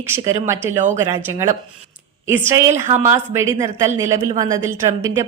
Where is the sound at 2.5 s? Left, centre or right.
Centre.